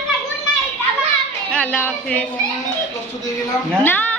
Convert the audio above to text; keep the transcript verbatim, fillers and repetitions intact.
আল্লাহ হাফেজ। না।